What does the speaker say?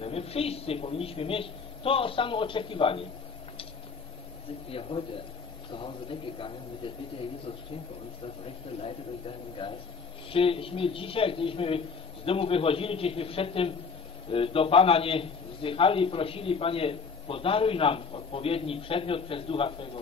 My wszyscy powinniśmy mieć to samo oczekiwanie. Sind wir heute zu Hause weggegangen mit der Bitte, Herr Jesus, schenke uns das Rechte, leite durch deinen Geist? Czyśmy dzisiaj, gdyśmy z domu wychodzili, czyśmy przedtem do Pana nie wzdychali i prosili: Panie, podaruj nam odpowiedni przedmiot przez Ducha Twego.